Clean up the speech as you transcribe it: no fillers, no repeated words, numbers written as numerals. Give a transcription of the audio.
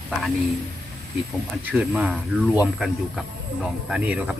ตานีที่ผมอัญเชิญมารวมกันอยู่กับน้องตานีนะครับ